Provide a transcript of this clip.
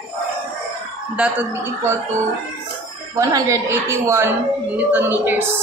That would be equal to 181 Newton meters.